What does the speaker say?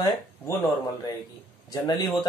है वो नॉर्मल रहेगी। जनरली होता।